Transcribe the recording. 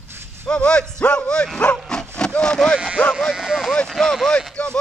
Come on, boys. Come on, boys. Come on, boys. Come on, boys. Come on, boys. Come on, boys. Come on, boys.